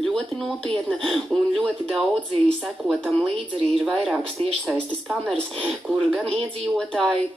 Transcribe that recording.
Ļoti nopietna un ļoti daudzi seko tam līdzi, arī ir vairākas tiešsaistes kameras, kur gan iedzīvotāji.